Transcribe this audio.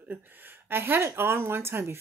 I had it on one time before.